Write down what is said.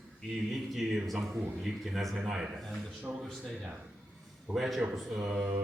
І лікті в замку, лікті не згинаєте. And the shoulders stay down. Плечі.